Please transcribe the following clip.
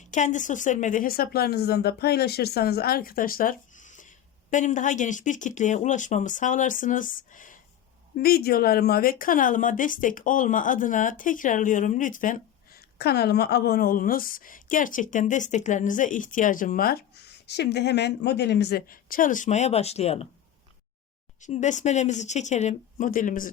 Kendi sosyal medya hesaplarınızdan da paylaşırsanız arkadaşlar, benim daha geniş bir kitleye ulaşmamı sağlarsınız. Videolarıma ve kanalıma destek olma adına tekrarlıyorum, lütfen kanalıma abone olunuz. Gerçekten desteklerinize ihtiyacım var. Şimdi hemen modelimizi çalışmaya başlayalım. Şimdi besmelemizi çekelim. Modelimizi.